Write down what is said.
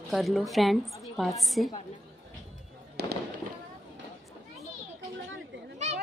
कर लो फ्रेंड्स पास से।